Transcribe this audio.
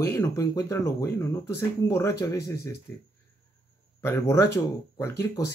Bueno, pues encuentra lo bueno, ¿no? Tú sabes que un borracho a veces, para el borracho cualquier cosita.